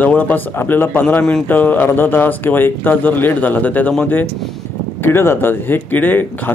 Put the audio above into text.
जवळपास आपल्याला 15 मिनटं, अर्धा तास किंवा 1 तास जर लेट झाला तर त्याच्यामध्ये किडे जातात. हे किडे.